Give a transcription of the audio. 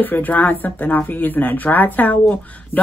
If you're drying something off, you're using a dry towel. Don't